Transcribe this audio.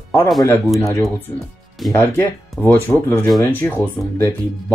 առավելագույն հաջողությունը։ Իհարկե, ոչ ոք լրջորեն չի խոսում Դեփի։